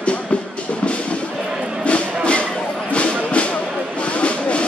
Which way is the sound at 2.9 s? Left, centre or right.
Left.